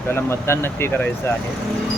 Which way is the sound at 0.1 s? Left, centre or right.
Left.